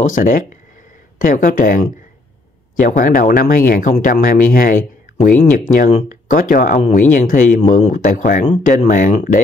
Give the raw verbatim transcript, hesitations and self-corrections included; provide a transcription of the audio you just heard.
Sa Đéc. Theo cáo trạng, vào khoảng đầu năm hai nghìn không trăm hai mươi hai, Nguyễn Nhật Nhân có cho ông Nguyễn Văn Thi mượn một tài khoản trên mạng để.